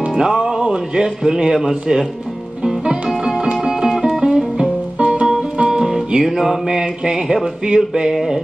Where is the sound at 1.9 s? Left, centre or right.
Centre.